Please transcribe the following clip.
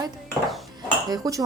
Хочу.